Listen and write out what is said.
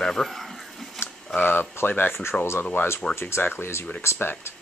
Playback controls otherwise work exactly as you would expect.